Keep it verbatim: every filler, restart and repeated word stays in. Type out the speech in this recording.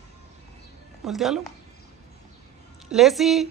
Voltéalo. Leslie.